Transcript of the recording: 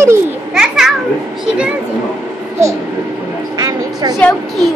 That's how she does it. Hey, I'm so cute.